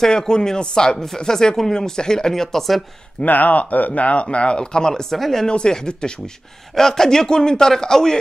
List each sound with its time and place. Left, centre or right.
0.0 s speech: centre
3.3 s speech: left; by 5.0 s centre
5.1 s speech: centre
5.5 s speech: centre